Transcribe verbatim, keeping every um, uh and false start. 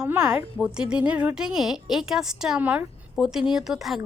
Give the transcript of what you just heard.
আমার প্রতিদিনের রুটিনে এই কাজটা আমার প্রতিনিয়ত থাকবে।